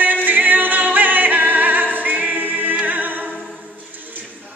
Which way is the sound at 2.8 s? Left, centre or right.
Right.